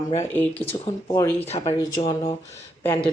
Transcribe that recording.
আমরা এর কিছুক্ষণ পরেই খাবারের জন্য প্যান্ডেল।